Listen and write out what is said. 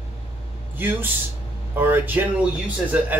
use or a general use as